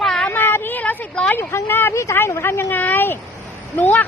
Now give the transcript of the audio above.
วามาพี่แล้ว10 ล้ออยู่ข้างหน้าพี่จะให้หนูทำยังไง หนูอะ